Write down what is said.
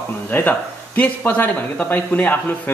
सक्नुहुन्छ है त। त्यस पछाडि भनेको तपाईँ कुनै आफ्नो।